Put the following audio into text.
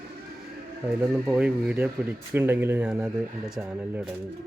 അതിലൊന്നും പോയി വീഡിയോ പിടിക്കുന്നുണ്ടെങ്കിലും ഞാനത് എന്റെ ചാനലിൽ ഇടലുണ്ട്.